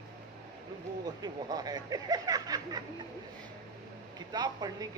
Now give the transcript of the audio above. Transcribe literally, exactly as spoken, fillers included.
वो वहाँ है। किताब पढ़ने के।